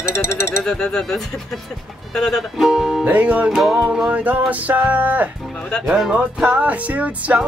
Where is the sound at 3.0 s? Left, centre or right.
Centre.